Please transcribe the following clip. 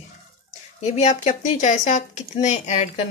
ये भी आपकी अपनी चॉइस है, आप कितने ऐड करना।